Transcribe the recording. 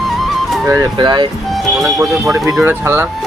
ঠিক আছে, প্রায় অনেক বছর পরে ভিডিওটা ছাড়লাম।